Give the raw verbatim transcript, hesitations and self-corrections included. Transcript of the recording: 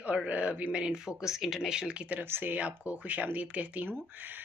और women in focus international की तरफ से आपको खुश आमदीद कहती हूँ।